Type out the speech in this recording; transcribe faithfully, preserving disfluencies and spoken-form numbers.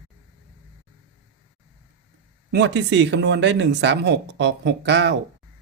งวดที่สี่คำนวณได้หนึ่งสามหกออกหกเก้า